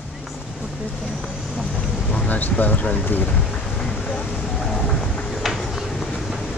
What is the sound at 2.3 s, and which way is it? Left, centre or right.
Speech, left.